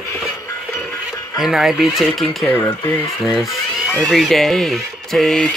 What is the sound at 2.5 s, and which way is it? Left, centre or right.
Speech, left.